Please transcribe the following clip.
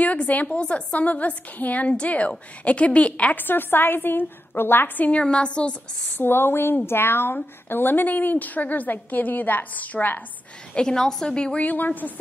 Examples that some of us can do. It could be exercising, relaxing your muscles, slowing down, eliminating triggers that give you that stress. It can also be where you learn to